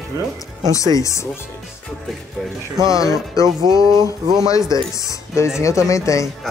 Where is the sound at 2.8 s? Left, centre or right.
Left.